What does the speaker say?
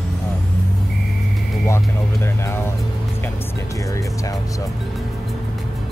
We're walking over there now, and it's kind of a sketchy area of town, so.